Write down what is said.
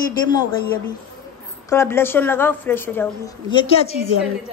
Dim हो गई अभी, थोड़ा ब्लश लगाओ, फ्रेश हो जाओगी। ये क्या चीज़ है?